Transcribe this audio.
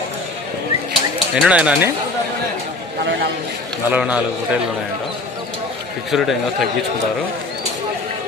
ఎన్ని ఉన్నాయన్నా అన్ని? 44 పొటేళ్ళు ఉన్నాయంట. ఫిక్స్డ్ రేట్ ఇంకా తగ్గించుకుంటారు.